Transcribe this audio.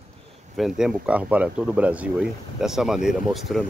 Vendemos o carro para todo o Brasil aí, dessa maneira, mostrando.